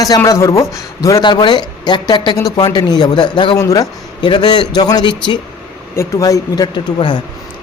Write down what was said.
আমরা ধরবো, ধরে তারপরে একটা একটা কিন্তু পয়েন্টে নিয়ে যাবো। দেখো বন্ধুরা, এটাতে যখনই দিচ্ছি, একটু ভাই মিটারটা একটু উপর, হ্যাঁ।